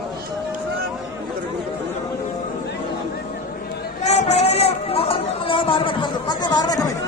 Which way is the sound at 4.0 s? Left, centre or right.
Left.